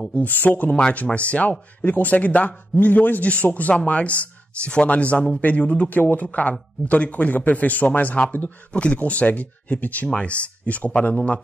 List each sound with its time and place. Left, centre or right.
0.1 s a man's voice: left
0.7 s a man's voice: left
11.1 s a man's voice: centre